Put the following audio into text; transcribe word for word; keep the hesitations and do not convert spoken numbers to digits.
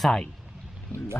Sai.